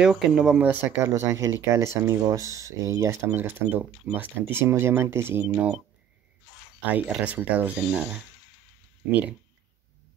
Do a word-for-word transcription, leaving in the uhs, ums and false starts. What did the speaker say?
Creo que no vamos a sacar los angelicales, amigos. Eh, ya estamos gastando bastantísimos diamantes y no hay resultados de nada. Miren.